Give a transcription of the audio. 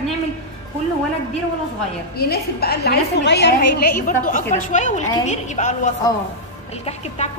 بنعمل كله ولا كبير ولا صغير. يناسب بقى اللي عايز يناسب صغير هيلاقي برضو أكبر شوية، والكبير يبقى الوسط. الكحك بتاعكم.